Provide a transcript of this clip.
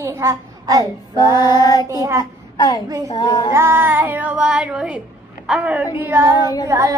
Al-Fatihah. Bismillahirrahmanirrahim. Alhamdulillahirabbil.